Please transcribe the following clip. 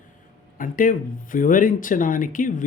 అంటే వివరించడానికి.